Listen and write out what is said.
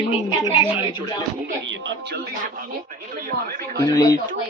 English.